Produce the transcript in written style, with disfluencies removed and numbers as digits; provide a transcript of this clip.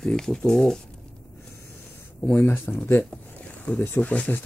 ということを思いましたので、ここで紹介させて。